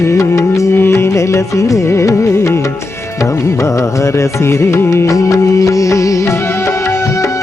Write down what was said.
ನೆಲಸಿರೆ ನಮ್ಮ ಹರಸಿರೇ.